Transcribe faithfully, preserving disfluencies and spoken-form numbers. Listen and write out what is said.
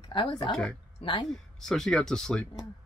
I was Okay. out nine. So she got to sleep. Yeah.